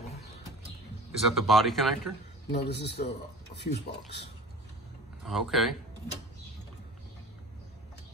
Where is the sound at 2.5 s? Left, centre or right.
Left.